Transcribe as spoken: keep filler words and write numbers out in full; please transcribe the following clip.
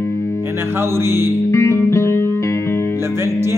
Ene hawri le vingt et un.